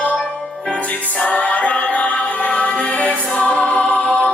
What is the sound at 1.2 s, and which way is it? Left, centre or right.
Music, left.